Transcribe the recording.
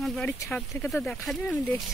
আমার বাড়ির ছাদ থেকে তো দেখা যায়, আমি দেখছি।